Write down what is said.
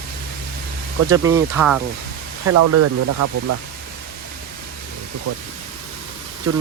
ก็จะมีทางให้เราเดินอยู่นะครับผมนะ ทุกคน จุด